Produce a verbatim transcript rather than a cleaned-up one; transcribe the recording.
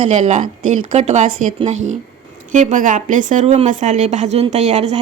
मसाल्याला तेलकट वास येत नाही. हे बघा, आपले सर्व मसाले भाजून तयार झाले.